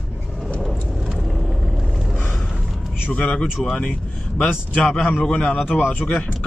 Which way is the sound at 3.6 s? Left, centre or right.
Centre.